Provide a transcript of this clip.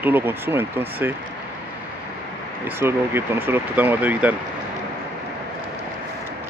Tú lo consumes. Entonces eso es lo que nosotros tratamos de evitar.